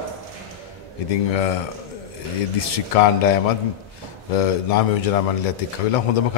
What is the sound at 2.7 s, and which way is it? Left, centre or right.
A man's voice, left.